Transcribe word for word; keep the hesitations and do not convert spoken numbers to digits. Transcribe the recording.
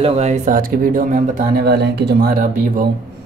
Hello guys, आज की video में हम बताने वाले हैं कि जो हमारा वीवो।